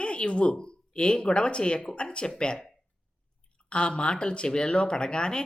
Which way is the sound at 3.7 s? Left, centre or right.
Left.